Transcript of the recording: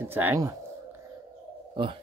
Sinh sản rồi.